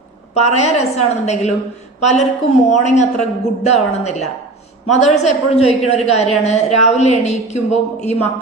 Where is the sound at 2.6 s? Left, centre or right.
Left.